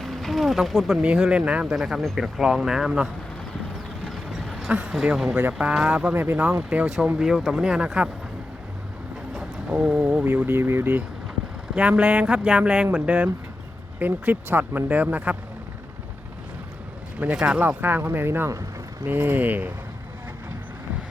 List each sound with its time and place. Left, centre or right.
0.0 s a sound: centre
1.0 s speech: centre
1.7 s speech: centre
4.0 s a sound: centre
4.9 s speech: centre
6.1 s speech: right; by 7.9 s centre
9.3 s a sound: centre
10.0 s speech: right
11.7 s speech: centre
17.2 s speech: centre